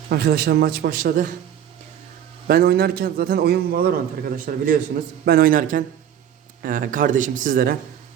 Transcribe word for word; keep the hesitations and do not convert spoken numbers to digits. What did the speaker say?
Arkadaşlar, maç başladı. Ben oynarken zaten oyun Valorant arkadaşlar, biliyorsunuz. Ben oynarken e, kardeşim sizlere.